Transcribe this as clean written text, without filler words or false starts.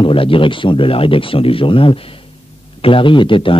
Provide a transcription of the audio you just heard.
La direction de la rédaction du journal, Clary était un